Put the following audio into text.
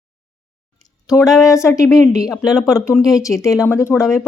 थोड्या वेळासाठी भेंडी आपल्याला परतून घ्यायची. तेलामध्ये थोडा वेळ.